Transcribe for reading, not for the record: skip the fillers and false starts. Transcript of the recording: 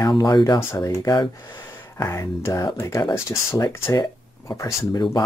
Downloader. So there you go, and there you go. Let's just select it by pressing the middle button.